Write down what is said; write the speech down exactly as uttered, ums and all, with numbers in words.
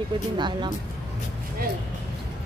Hindi ko din alam.